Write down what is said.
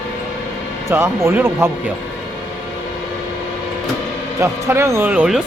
자, 한번 올려놓고 봐볼게요. 자, 차량을 올렸.